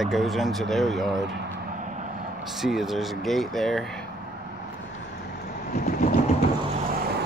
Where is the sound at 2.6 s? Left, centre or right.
Centre.